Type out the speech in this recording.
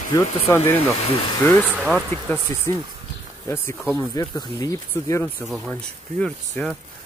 Spürt es an denen noch, wie bösartig dass sie sind. Ja, sie kommen wirklich lieb zu dir und so, aber man spürt's, ja.